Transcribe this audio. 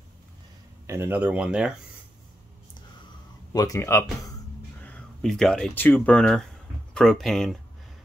And another one there. Looking up, we've got a two burner propane.